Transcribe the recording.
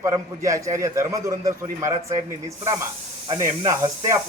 પરમ પૂજ્ય આચાર્ય ધર્મધુરંધર સુરી મહારાજ સાહેબની નિશ્રામાં અને એમના હસ્તે આ.